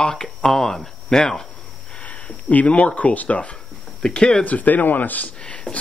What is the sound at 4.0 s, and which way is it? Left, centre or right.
Speech, centre.